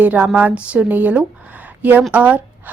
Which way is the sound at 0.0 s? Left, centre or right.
Right.